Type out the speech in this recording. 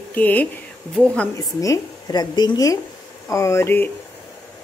के वो हम इसमें रख देंगे। और।